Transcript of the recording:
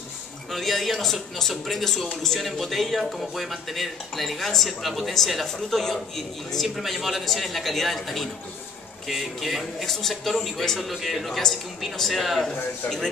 Bueno, día a día nos sorprende su evolución en botella, cómo puede mantener la elegancia, la potencia de la fruta y siempre me ha llamado la atención es la calidad del tanino, que es un sector único, eso es lo que hace que un vino sea irrepetible.